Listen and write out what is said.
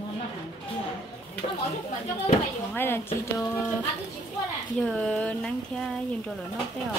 Hay là chỉ cho giờ nắng theo dùng cho lửa nó theo.